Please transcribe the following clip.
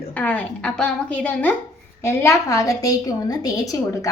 അപ്പോൾ നമുക്കിതൊന്ന് എല്ലാ ഭാഗത്തേക്കും ഒന്ന് തേച്ച് കൊടുക്കാം.